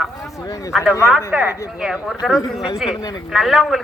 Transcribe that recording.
அந்த வாக்கை நீங்க ஒரு தடவை சிந்திச்சு நல்லா உங்களுக்கு.